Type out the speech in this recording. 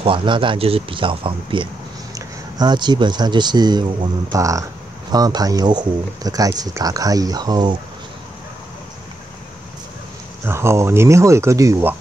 话，那当然就是比较方便。那基本上就是我们把方向盘油壶的盖子打开以后，然后里面会有个滤网。